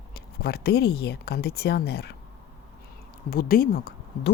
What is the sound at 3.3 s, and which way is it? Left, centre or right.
Speech, left.